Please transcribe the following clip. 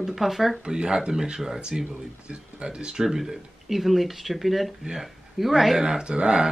The puffer. But you have to make sure that it's evenly distributed. Evenly distributed. Yeah. You're right. And then after that,